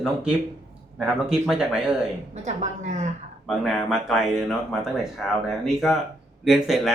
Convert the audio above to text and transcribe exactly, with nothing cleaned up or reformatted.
น้องกิฟนะครับน้องกิฟมาจากไหนเอ่ย มาจากบางนาค่ะ บางนามาไกลเลยเนาะมาตั้งแต่เช้านะ นี่ก็เรียนเสร็จแล้ว